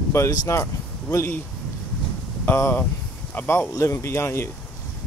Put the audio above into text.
But it's not really about living beyond your.